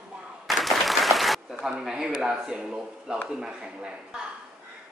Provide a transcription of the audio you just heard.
จะทำยังไงให้เวลาเสียงลบเราขึ้นมาแข็งแรง